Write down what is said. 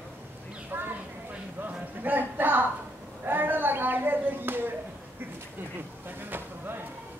घंटा एड़ा लगा ले, देखिए।